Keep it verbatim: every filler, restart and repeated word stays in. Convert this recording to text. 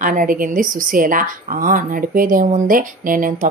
అని అడిగింది సుశీల. ఆ నడిపేదేముంది, నేనేం.